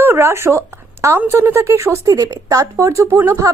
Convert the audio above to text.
হ্রাসও আমজনতাকে স্বস্তি দেবে। তাৎপর্যপূর্ণভাবে।